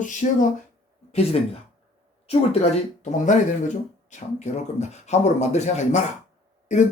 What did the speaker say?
폐지됩니다. 죽을 때까지 도망다녀야 되는 거죠. 참 괴로울 겁니다. 함부로 만들 생각하지 마라. 이런.